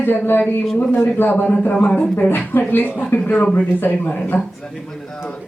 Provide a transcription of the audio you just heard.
ಜಗಳಾಡಿ ಮೂರನವ್ರಿಗೆ ಲಾಭ ಅನ್ನೋ ಥರ ಮಾಡೋದು ಬೇಡ. ಅಟ್ಲೀಸ್ಟ್ ನಾವಿಬ್ಬರೊಬ್ರು ಡಿಸೈಡ್ ಮಾಡೋಣ.